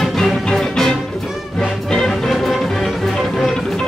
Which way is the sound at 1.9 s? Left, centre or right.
Centre.